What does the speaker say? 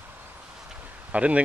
I didn't think